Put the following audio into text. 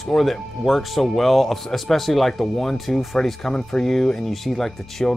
Score that works so well, especially like the 1, 2, Freddy's Coming for You, and you see like the children.